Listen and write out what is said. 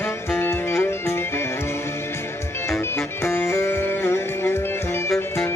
(no speech)